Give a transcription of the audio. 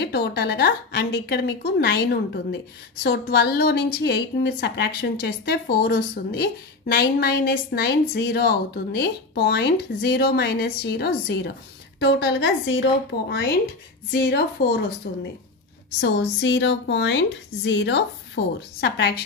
టోటల్గా. అండ్ ఇక్కడ మీకు 9 ఉంటుంది. సో 12లో నుంచి 8 మీరు సబ్ట్రాక్షన్ చేస్తే 4 వస్తుంది. 9 - 9 0 అవుతుంది. Point 0 - 0 0, టోటల్గా 0.04 వస్తుంది. So 0.04 subtraction.